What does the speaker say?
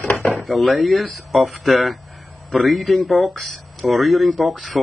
The layers of the breeding box or rearing box for